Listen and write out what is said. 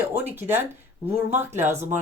12'den vurmak lazım.